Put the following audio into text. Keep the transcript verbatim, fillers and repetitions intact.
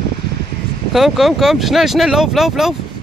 Komm, komm, komm, schnell, schnell, lauf, lauf, lauf.